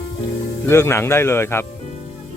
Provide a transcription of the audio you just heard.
เลือกหนังได้เลยครับ